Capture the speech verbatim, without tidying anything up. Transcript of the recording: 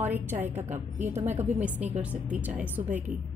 और एक चाय का कप, ये तो मैं कभी मिस नहीं कर सकती चाय सुबह की।